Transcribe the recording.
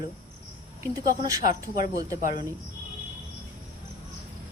কিন্তু কখনো স্বার্থপর বলতে পারোনি।